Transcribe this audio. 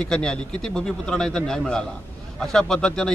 ठिकाणी आली, किती भूमिपुत्रांना इथं न्याय मिळाला. अशा पद्धतीनं.